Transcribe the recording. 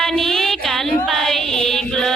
หนีกันไปอีกเล